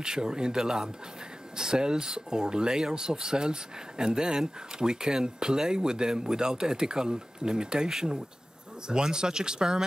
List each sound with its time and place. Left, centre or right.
0.0 s speech: centre